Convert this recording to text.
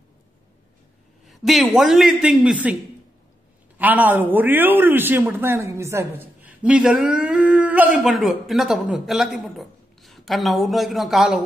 The only thing missing. ஆனால் அது ஒரே ஒரு விஷயம் மட்டும்தான் எனக்கு மிஸ் ஆகி போச்சு. மீது எல்லாத்தையும் பண்ணிடுவேன். என்னத்தை பண்ணுவேன்? எல்லாத்தையும் பண்ணிடுவேன். கண்ணை உருவாக்கிடுவேன், காலை.